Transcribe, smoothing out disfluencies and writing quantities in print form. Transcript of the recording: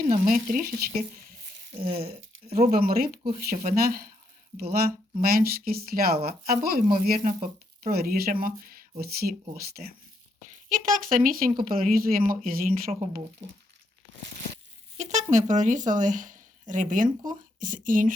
Ми трішечки робимо рибку, щоб вона була менш кислява, або, ймовірно, проріжемо оці ости. І так самісінько прорізуємо і з іншого боку. І так ми прорізали рибинку з іншого.